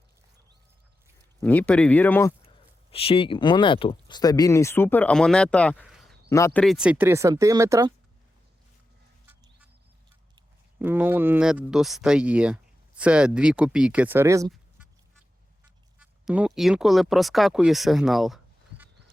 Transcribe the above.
І перевіримо ще й монету. Стабільний супер, а монета на 33 сантиметра. Ну, не достає. Це 2 копійки царизм. Ну, інколи проскакує сигнал.